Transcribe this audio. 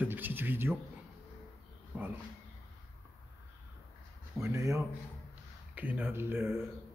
هاد ال petite vidéo. Voilà، وهنايا كاين هاد.